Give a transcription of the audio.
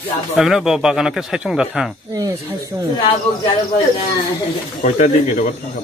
Emne bo bagano khe saichung da thang? Saichung. Koita digi rogo thangkha?